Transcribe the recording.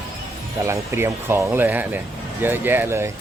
กำลังเตรียมของเลยฮะเนี่ยเยอะแยะเลย